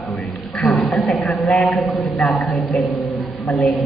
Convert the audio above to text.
ตัวเอง ค่ะ ตั้งแต่ครั้งแรกคือคุณลินดาเคยเป็นมะเร็ง